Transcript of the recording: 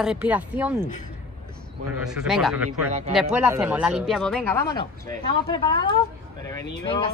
Respiración. Bueno, eso se Venga, después. Después la hacemos, la limpiamos. Venga, vámonos. ¿Estamos preparados? Prevenido. Venga.